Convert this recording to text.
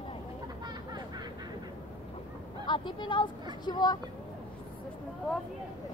А ты пинал с чего? Со шнурков.